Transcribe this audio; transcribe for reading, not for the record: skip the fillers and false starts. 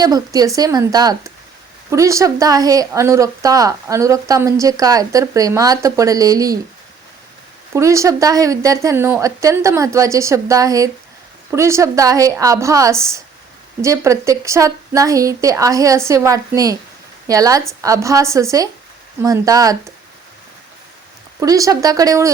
भक्ती असे म्हणतात. पुढील शब्द आहे अनुरक्ता. अनुरक्ता म्हणजे काय? तर प्रेमात पडलेली. पुढील शब्द आहे विद्यार्थ्यांनो, अत्यंत महत्त्वाचे शब्द आहेत. पुढील शब्द आहे आभास. जे प्रत्यक्षात नाही ते आहे असे वाटणे, यालाच आभास असे म्हणतात. पुढील शब्दाकडे वळूया.